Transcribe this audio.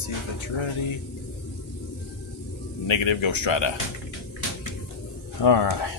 See if it's ready. Negative Ghost Rider. Alright.